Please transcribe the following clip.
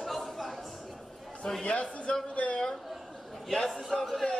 So yes is over there. Yes is over there.